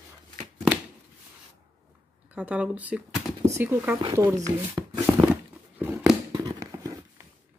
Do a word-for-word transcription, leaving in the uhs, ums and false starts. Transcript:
Catálogo do ciclo, ciclo quatorze.